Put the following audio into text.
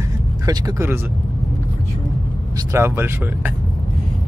Хочешь кукурузу? Хочу. Штраф большой.